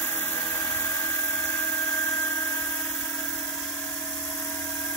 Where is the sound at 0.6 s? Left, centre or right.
Left.